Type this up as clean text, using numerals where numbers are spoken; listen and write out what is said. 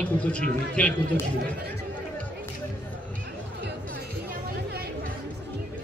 Contagiri? Chi ha il contagiri?